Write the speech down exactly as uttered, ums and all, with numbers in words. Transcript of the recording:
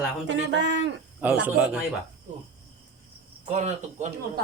Kana bang Oh, sabagay. Ba? Kuan na to kuan.